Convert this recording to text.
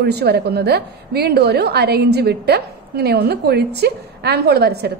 കുഴിച്ച് വരക്കുന്നത്. വീണ്ടും ഒരു അര ഇഞ്ച് വിട്ട് ഇങ്ങനെ ഒന്ന് കുഴിച്ച് ആം ഹോൾ വരച്ചെടുക്കുക.